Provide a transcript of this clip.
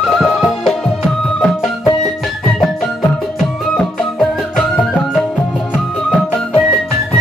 (no speech)